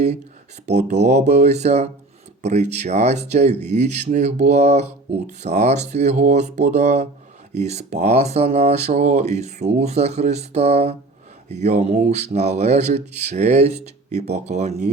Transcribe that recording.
Сподобилися причастя вічних благ у Царстві Господа і Спаса нашого Ісуса Христа. Йому ж належить честь і поклоніння.